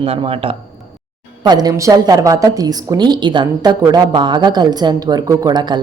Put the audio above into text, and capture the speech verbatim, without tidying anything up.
అనమాట. పది నిమిషాల తర్వాత తీసుకుని ఇదంతా కూడా బాగా కలిసేంత వరకు కూడా కల.